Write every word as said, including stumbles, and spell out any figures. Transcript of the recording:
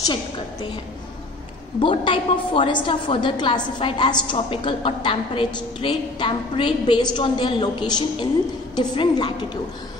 Shed करते हैं। Both type of forest are further classified as tropical or temperate, temperate based on their location in different latitude.